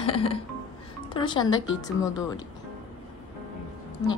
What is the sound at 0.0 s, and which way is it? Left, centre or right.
Speech, centre.